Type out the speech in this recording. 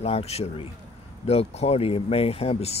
Luxury. The quality may have.